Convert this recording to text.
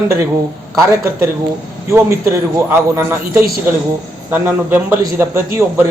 ಮುಖಂಡರಿಗೂ, ಕಾರ್ಯಕರ್ತರಿಗೂ, ಯುವ ಮಿತ್ರರಿಗೂ ಹಾಗೂ ನನ್ನ ಹಿತೈಷಿಗಳಿಗೂ, ನನ್ನನ್ನು ಬೆಂಬಲಿಸಿದ ಪ್ರತಿಯೊಬ್ಬರಿಗೂ.